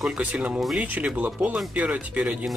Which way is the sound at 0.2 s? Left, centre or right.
Centre.